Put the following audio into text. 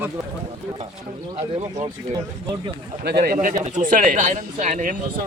అదేమో చూస్తాడే ఆయన ఏం చూస్తాడు?